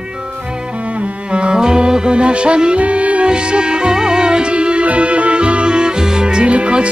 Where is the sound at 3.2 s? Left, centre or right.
Right.